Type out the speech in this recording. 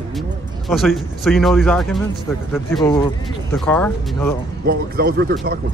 Oh, so you know these occupants, the people, the car? You know the. Well, because I was right there talking with.